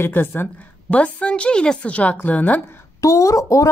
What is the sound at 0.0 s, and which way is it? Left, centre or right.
A woman's voice, left.